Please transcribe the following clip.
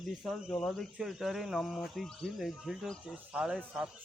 বিশাল জলা দেখছো, এটারই নাম মতিঝিল। এই ঝিলটা হচ্ছে 750।